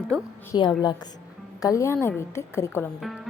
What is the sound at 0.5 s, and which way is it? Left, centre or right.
A woman's voice, centre.